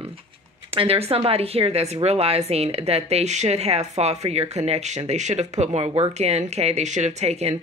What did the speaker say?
And there's somebody here that's realizing that they should have fought for your connection. They should have put more work in, okay? They should have taken